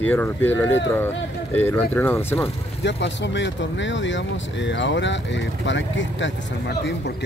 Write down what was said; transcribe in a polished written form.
Siguieron al pie de la letra lo entrenado en la semana. Ya pasó medio torneo, digamos, ahora, ¿para qué está este San Martín? Porque